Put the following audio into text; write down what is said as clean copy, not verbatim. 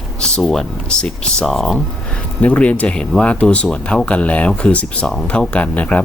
ส่วน 12 นักเรียนจะเห็นว่าตัวส่วนเท่ากันแล้วคือ 12 เท่ากันนะครับ